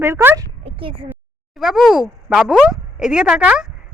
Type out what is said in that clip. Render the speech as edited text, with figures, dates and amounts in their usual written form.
বের কর। বাবু বাবু এদিকে তাকা।